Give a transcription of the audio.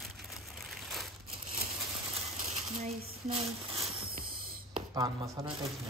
Nice nice. Pan masala type.